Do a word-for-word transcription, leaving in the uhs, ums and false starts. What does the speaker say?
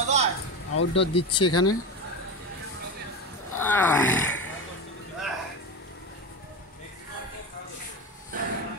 Outdoor দিচ্ছে এখানে।